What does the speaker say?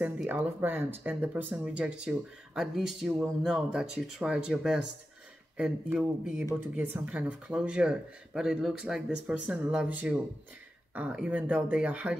The olive branch and the person rejects you, at least you will know that you tried your best and you will be able to get some kind of closure. But it looks like this person loves you, even though they are hiding.